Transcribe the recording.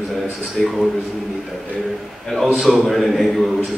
Present it to stakeholders who need that data, and also learning Angular, which is